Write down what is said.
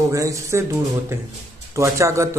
रोग हैं इससे दूर होते हैं। त्वचागत।